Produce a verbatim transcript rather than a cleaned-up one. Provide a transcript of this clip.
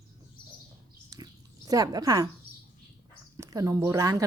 แซ่บแล้วค่ะ ขนมโบราณ